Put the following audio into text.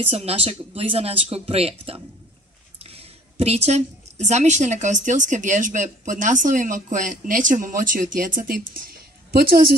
Našeg blizanačkog projekta. Priče, zamišljene kao stilske vježbe pod naslovima koje nećemo moći utjecati, počele su.